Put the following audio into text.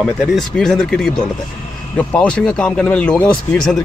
में तैयार। ये speed sensor kit की बदौलत है। जो पावर स्टीयरिंग का काम करने वाले लोग हैं वो स्पीड सेंसर।